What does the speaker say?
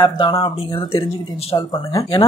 App தானா அப்படிங்கிறத தெரிஞ்சுக்கிட்டு இன்ஸ்டால் பண்ணுங்க. ஏன்னா